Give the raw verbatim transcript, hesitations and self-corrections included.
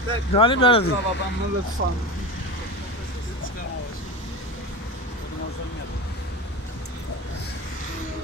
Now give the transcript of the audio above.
Galip Erdi.